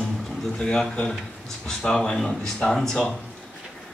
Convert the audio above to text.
Do tega kar vzpostavil eno distanco.